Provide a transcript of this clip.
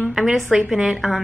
I'm gonna sleep in it.